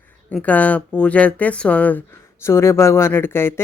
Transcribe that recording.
ఇంకా పూజ అయితే సూర్యభగవానుడికి అయితే.